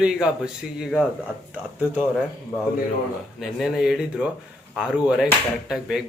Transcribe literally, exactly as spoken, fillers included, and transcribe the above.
ಈಗ ಬಸ್ಸಿಗೆ ಈಗ ಹತ್ತು ಹತ್ತುತ್ತವ್ರೆ. ಅವರು ನಿನ್ನೆನೆ ಹೇಳಿದ್ರು, ಆರೂವರೆಗೆ ಕರೆಕ್ಟಾಗಿ ಬೇಗ.